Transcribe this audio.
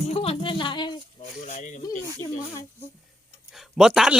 ม่วนหลายๆ เว้าดูหลายนี่มันเต็มคลิปเลย บ่ตัด